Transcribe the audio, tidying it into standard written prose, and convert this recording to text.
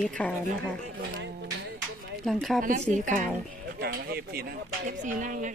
ขาวนะคะ หลังคาเป็นสีขาว กางไว้ให้ FC นั่ง FC นั่งนะ